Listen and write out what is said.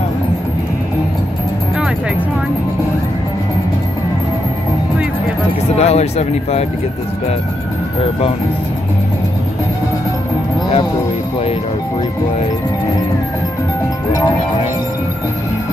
It only takes one. Please give us Took us $1.75 to get this bet, or bonus. After we played our free play and right?